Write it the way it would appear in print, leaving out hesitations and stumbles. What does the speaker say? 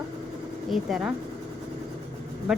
ಈ ಥರ. ಬಟ್.